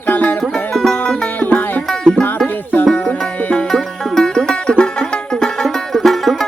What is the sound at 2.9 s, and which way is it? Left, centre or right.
Music, left.